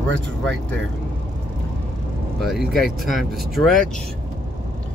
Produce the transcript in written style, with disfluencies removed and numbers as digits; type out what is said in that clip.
Rest is right there. But he's got time to stretch.